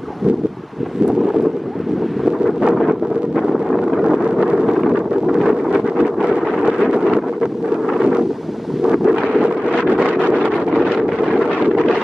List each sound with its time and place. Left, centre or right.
2.7 s wind noise: centre
5.7 s wind noise: right
9.0 s wind noise: centre
11.6 s wind noise: centre